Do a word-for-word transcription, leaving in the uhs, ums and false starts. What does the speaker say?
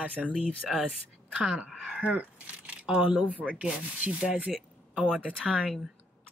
And leaves us kind of hurt all over again. She does it all the time.